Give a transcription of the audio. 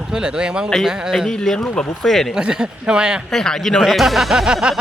ช่วยเหลือตัวเองบ้างลูกนะ ไอ้นี่เลี้ยงลูกแบบบุฟเฟ่ต์นี่ ทำไมอ่ะ ให้หากินเอาเอง